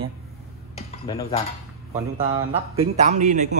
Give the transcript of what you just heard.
Bền lâu dài. Còn chúng ta lắp kính 8 ly này cũng.